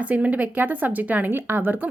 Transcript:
Assignment വെക്കാത്ത subject ആണെങ്കിൽ അവർക്കും.